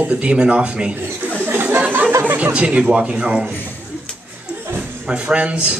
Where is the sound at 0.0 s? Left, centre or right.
Right.